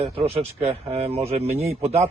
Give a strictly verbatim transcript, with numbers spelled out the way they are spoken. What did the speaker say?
Troszeczkę może mniej podatny.